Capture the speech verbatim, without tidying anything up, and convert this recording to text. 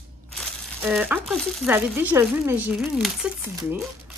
Euh, un produit que vous avez déjà vu, mais j'ai eu une petite idée.